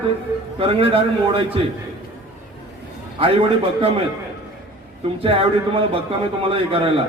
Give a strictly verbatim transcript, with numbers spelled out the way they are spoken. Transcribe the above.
करंगळे direct मोडायचे. आई वडील भक्कम आहेत तुमच्या, आई वडील तुम्हाला भक्कम आहे तुम्हाला हे करायला.